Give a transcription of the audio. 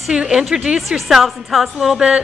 To introduce yourselves and tell us a little bit